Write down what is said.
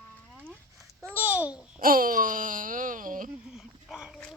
โอ้